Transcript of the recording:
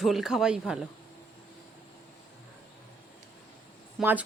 ঝোল খাওয়াই ভালো। মাছ।